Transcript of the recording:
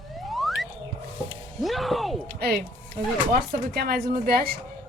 এই হোয়াটসঅ্যাপে কেমন জন্য দেশ।